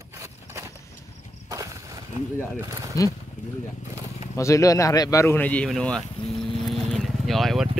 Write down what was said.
Maksud lôn nah rek baru na jih meunoe. Ni, nyoe rek watèe.